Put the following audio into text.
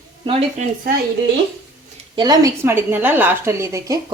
ನೋಡಿ ಫ್ರೆಂಡ್ಸ, ಇಲ್ಲಿ ಎಲ್ಲ ಮಿಕ್ಸ್ ಮಾಡಿದ್ನೆಲ್ಲ, ಲಾಸ್ಟಲ್ಲಿ ಇದಕ್ಕೆ.